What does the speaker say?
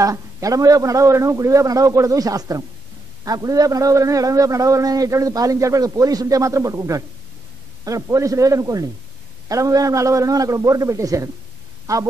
ఎడమవైపు నడవలను, కుడివైపు నడవకూడదు శాస్త్రం. ఆ కుడివైపు నడవలను ఎడమవైపు నడవలను అనేటువంటిది పాలించేటప్పుడు పోలీసు ఉంటే మాత్రం పట్టుకుంటాడు. అక్కడ పోలీసు లేడనుకోండి, ఎడమవైపు నడవలను అని అక్కడ బోర్డు పెట్టేశారు. ఆ